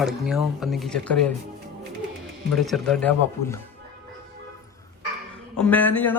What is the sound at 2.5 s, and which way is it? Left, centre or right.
Speech, centre.